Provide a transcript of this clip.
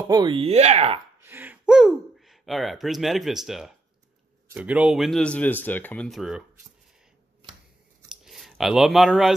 Oh, yeah! Woo! All right, Prismatic Vista. So good old Windows Vista coming through. I love Modern.